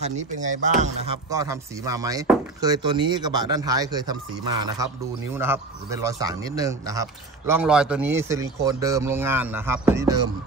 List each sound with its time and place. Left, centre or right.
0.0 s speech: right
1.3 s speech: centre
5.3 s speech: centre